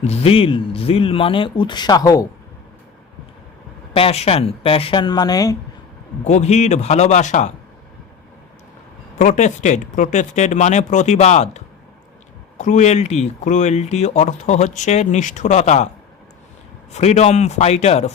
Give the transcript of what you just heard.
জিল, জিল মানে উৎসাহ। Passion, passion মানে গভীর ভালোবাসা। প্রোটেস্টেড, প্রোটেস্টেড মানে প্রতিবাদ। ক্রুয়েলটি, ক্রুয়েলটি অর্থ হচ্ছে নিষ্ঠুরতা। Freedom fighter.